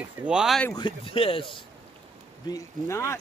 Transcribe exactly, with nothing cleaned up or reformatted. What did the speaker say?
Why would this be not?